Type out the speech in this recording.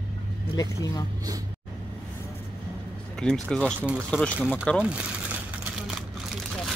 Для Клима. Клим сказал, что надо срочно макароны.